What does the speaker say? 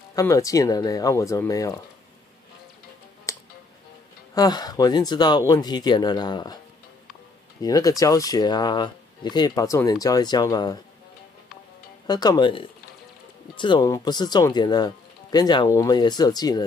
他们有技能呢，啊，我怎么没有？啊，我已经知道问题点了啦。你那个教学啊，你可以把重点教一教吗？他干嘛？这种不是重点的。跟你讲，我们也是有技能。